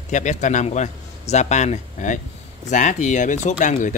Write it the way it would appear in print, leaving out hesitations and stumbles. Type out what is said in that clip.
Thép SK5 các bác này, Japan này. Đấy. Giá thì bên shop đang gửi.